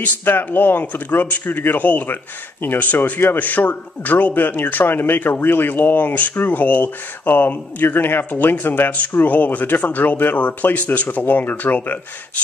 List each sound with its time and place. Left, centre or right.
0.2 s speech: left
1.8 s speech: left
6.0 s speech: left
6.3 s speech: left
8.3 s speech: left